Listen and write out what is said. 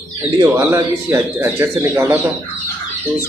ठंडी हवा लगी सी, अच्छे से निकाला था तो।